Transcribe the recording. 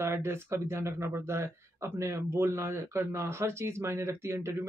है, ड्रेस का भी ध्यान रखना पड़ता है, अपने बोलना करना हर चीज़ मायने रखती है इंटरव्यू में।